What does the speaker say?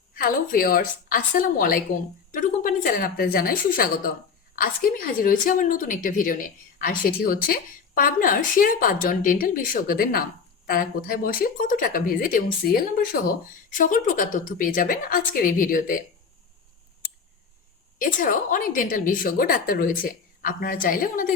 Hello viewers, আসসালামু আলাইকুম। Tutu company channel আপনাদের জানাই সুস্বাগতম। আজকে আমি হাজির হয়েছি আমার নতুন একটা ভিডিও নিয়ে, আর সেটি হচ্ছে পাবনার সেরা পাঁচজন ডেন্টাল বিশেষজ্ঞদের নাম, তারা কোথায় বসে, কত টাকা ভিজিট এবং সিরিয়াল নাম্বার সহ সকল প্রকার তথ্য পেয়ে যাবেন আজকের এই ভিডিওতে। এছাড়াও অনেক ডেন্টাল বিশেষজ্ঞ ডাক্তার রয়েছে, আপনারা চাইলে ওনাদের